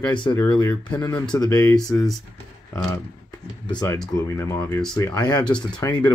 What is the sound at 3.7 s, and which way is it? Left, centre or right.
Speech, centre.